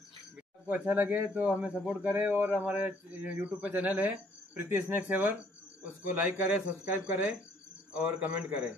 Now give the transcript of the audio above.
आपको अच्छा लगे तो हमें सपोर्ट करें और हमारे यूट्यूब पर चैनल है प्रीति स्नैक सेवर, उसको लाइक करें, सब्सक्राइब करें और कमेंट करें।